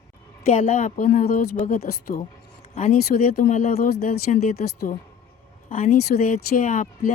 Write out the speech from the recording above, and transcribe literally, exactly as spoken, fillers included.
त्याला आपण रोज बघत असतो आणि सूर्य तुम्हाला रोज दर्शन देत असतो आणि सूर्याचे आपल्या.